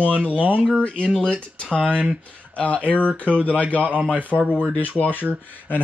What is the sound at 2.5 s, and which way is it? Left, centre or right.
Speech, left.